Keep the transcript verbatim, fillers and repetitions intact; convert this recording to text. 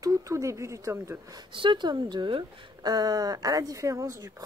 Tout, tout début du tome deux. Ce tome deux, euh, à la différence du